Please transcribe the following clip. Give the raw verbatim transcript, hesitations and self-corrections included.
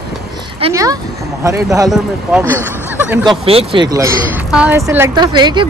And क्या हमारे dollar में पावर, इनका फेक फेक लगे। हाँ, ऐसे लगता फेक है।